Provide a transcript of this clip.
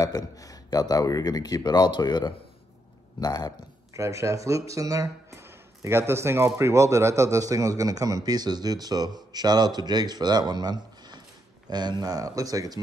Happen. Y'all thought we were gonna keep it all Toyota. Not happening. Drive shaft loops in there. You got this thing all pre-welded. I thought this thing was gonna come in pieces, dude. So shout out to Jeggs for that one, man. And looks like it's